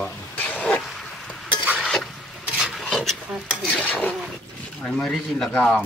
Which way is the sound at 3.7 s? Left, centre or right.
Centre.